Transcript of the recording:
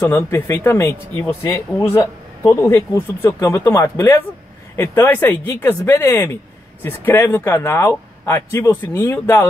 Funcionando perfeitamente e você usa todo o recurso do seu câmbio automático, beleza? Então é isso aí, dicas BDM. Se inscreve no canal, ativa o sininho, dá